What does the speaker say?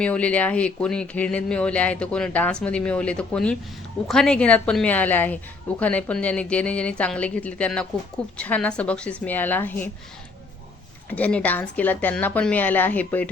मिळवलेले आहे, कोणी खेळण्यात मिळवले आहे, तर कोणी डान्समध्ये मिळवले, तर कोणी उखाणे घेण्यात पण मिळाले आहे. उखाणे पण ज्याने ज्याने ज्याने चांगले घेतले त्यांना खूप खूप छान असं बक्षीस मिळालं आहे. ज्यांनी डान्स केला त्यांना पण मिळालं आहे.